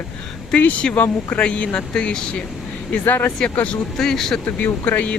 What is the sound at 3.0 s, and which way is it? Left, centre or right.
Speech, left.